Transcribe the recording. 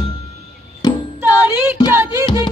Tarî ketî.